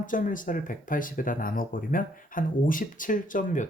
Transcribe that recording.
3.14를 180에다 나눠버리면 한 57점 몇.